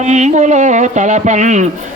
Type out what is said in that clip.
తలపన్.